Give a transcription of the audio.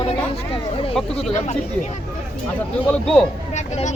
শক্ত করে চিপ দিয়ে। আচ্ছা, তুমি বলো গো।